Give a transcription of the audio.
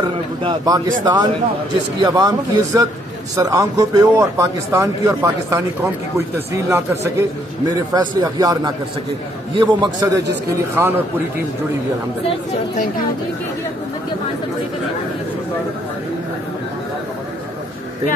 पाकिस्तान जिसकी अवाम की इज्जत सर आंखों पे हो और पाकिस्तान की और पाकिस्तानी कौम की कोई तज़लील ना कर सके, मेरे फैसले अग़यार ना कर सके। ये वो मकसद है जिसके लिए खान और पूरी टीम जुड़ी हुई है। अल्हम्दुलिल्लाह। Thank you.